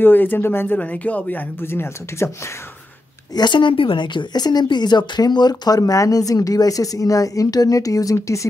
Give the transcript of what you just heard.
यो agent र manager भनेको के हो, अब यो हामी बुझि नै हाल्छौँ, ठिक छ। एसएनएमपी भनेको के हो? SNMP is a framework for managing devices in a internet using TCP।